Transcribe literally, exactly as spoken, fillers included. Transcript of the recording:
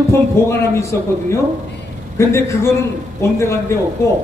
폰 보관함이 있었거든요. 근데 그거는 온데간데 없고.